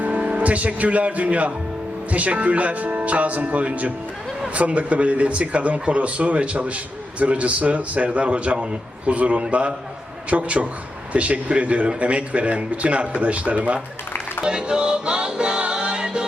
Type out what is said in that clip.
Teşekkürler dünya. Teşekkürler Kazım Koyuncu. Fındıklı Belediyesi Kadın Korosu ve çalıştırıcısı Serdar Hocam'ın huzurunda çok çok teşekkür ediyorum emek veren bütün arkadaşlarıma. Dumanlar.